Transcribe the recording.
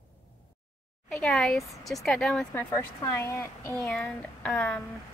Hey guys, just got done with my first client, and